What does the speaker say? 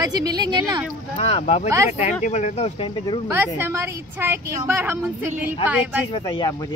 जी मिलेंगे ना? हाँ, बाबा जी का टाइम टेबल रहता है, उस टाइम पे जरूर मिलते हैं। बस हमारी इच्छा है कि एक बार हम उनसे मिल पाए। एक चीज बताइए आप मुझे।